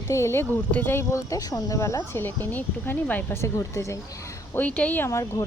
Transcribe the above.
এলে ঘুরতে যাই বলতে সন্ধেবেলা ছেলেকে নিয়ে একটুখানি বাইপাসে ঘুরতে যাই, ওইটাই আমার।